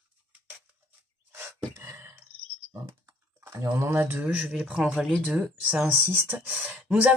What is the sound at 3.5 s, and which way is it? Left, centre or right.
Speech, right.